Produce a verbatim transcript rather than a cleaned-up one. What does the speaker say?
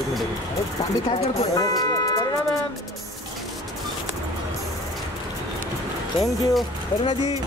अरे काय करतोय? Kareena ma'am, thank you. Kareena ji.